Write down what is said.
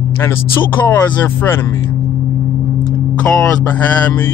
And there's two cars in front of me. Cars behind me.